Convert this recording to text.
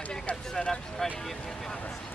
I think I'm set up to try to get him in.